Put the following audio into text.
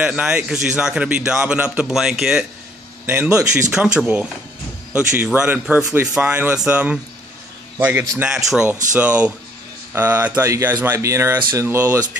at night because she's not going to be dobbing up the blanket. And look, she's comfortable. Look, she's running perfectly fine with them. Like it's natural. So I thought you guys might be interested in Lola's